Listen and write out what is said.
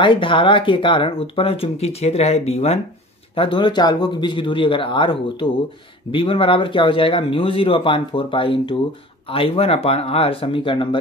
धारा के कारण उत्पन्न चुंबकीय क्षेत्र है B1 तथा दोनों चालकों के बीच की दूरी अगर R हो तो B1 बराबर क्या हो जाएगा, μ0/4 pi into I1 upon R, समीकरण नंबर।